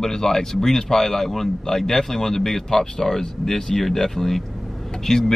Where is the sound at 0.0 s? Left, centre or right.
Centre.